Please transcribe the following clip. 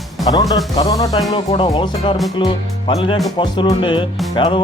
Corona టైంలో కూడా వలస కార్మికులు పనిలేక పస్తులుండే పేద.